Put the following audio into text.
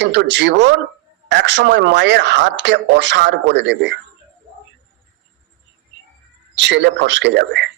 কিন্তু জীবন একসময় মায়ের হাতকে অসাড় করে দেবে, ছেলে ফসকে যাবে।